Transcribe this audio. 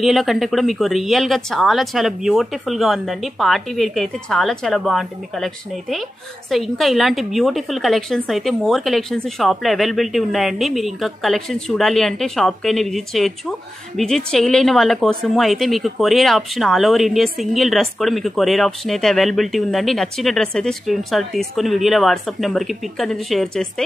వీడియోలో కంటే కూడా మీకు రియల్గా చాలా చాలా బ్యూటిఫుల్గా ఉందండి. పార్టీ వేర్కి అయితే చాలా చాలా బాగుంటుంది కలెక్షన్ అయితే. సో ఇంకా ఇలాంటి బ్యూటిఫుల్ కలెక్షన్స్ అయితే మోర్ కలెక్షన్స్ షాప్లో అవైలబిలిటీ ఉన్నాయండి. మీరు ఇంకా కలెక్షన్స్ చూడాలి అంటే షాప్కైనా విజిట్ చేయొచ్చు. విజిట్ చేయలేని వాళ్ళ కోసము అయితే మీకు courier option all over India single dress కూడా మీకు కొరియర్ ఆప్షన్ అయితే అవైలబిలిటీ ఉందండి. నచ్చిన డ్రెస్ అయితే స్క్రీన్ షాట్ తీసుకొని వీడియోలో వాట్సాప్ నెంబర్కి పిక్ అనేది షేర్ చేస్తే.